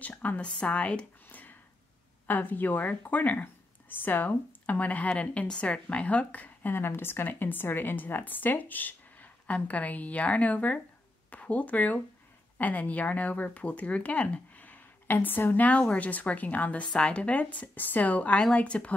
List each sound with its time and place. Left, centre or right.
0.0 s speech: left